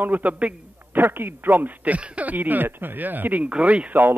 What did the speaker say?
With a big turkey drumstick eating it, Yeah. Getting grease all